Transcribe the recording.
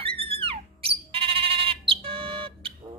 (no speech)